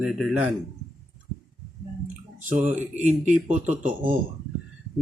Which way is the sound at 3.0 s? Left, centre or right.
Right.